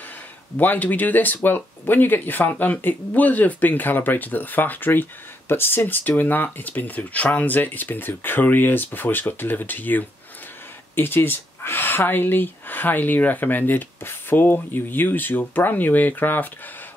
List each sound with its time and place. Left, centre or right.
0.6 s speech: left